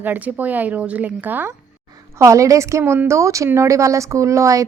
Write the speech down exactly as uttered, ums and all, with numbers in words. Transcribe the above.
గడిచిపోయాయి రోజులు. ఇంకా హాలిడేస్కి ముందు చిన్నోడి వాళ్ళ స్కూల్లో అయితే.